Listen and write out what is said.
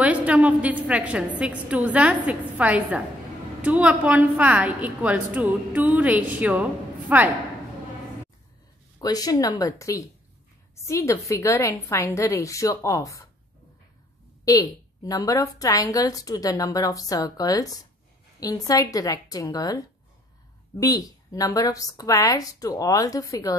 Lowest term of this fraction, 6 2s are 6 5s are 2 upon 5 equals to 2 ratio 5. Question number 3. See the figure and find the ratio of A. Number of triangles to the number of circles inside the rectangle. B. Number of squares to all the figures.